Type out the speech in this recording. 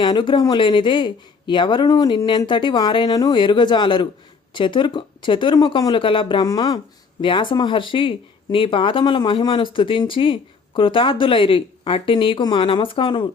అనుగ్రహము లేనిదే ఎవరునూ నిన్నెంతటి వారైనను ఎరుగజాలరు. చతుర్ముఖములు కల బ్రహ్మ వ్యాసమహర్షి నీ పాదముల మహిమను స్తుతించి కృతార్థులైరి. అట్టి నీకు మా నమస్కారం.